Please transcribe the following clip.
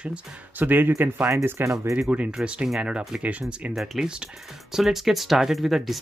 So there you can find this kind of very good interesting Android applications in that list. So let's get started with the